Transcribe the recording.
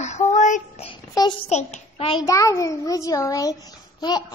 Whole fish tank. My dad is videoing it.